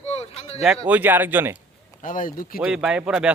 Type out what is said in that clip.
যাক, ওই যে আরেকজনে। হ্যাঁ ভাই, দুঃখিত। ওই বাইরে পুরো।